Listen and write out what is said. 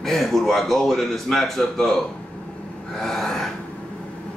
Man, who do I go with in this matchup, though?